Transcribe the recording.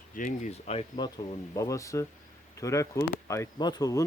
Cengiz Aytmatov'un babası Törekul Aytmatov'un.